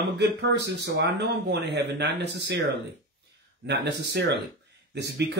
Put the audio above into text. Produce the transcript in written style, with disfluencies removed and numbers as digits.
I'm a good person, so I know I'm going to heaven. Not necessarily. Not necessarily. This is because